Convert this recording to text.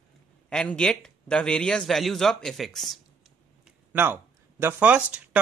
and get the various values of fx. Now the first